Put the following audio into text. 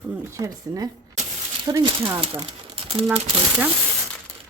Bunun içerisine fırın kağıdı bundan koyacağım.